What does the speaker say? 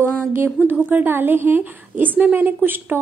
गेहूं धोकर डाले हैं। इसमें मैंने कुछ।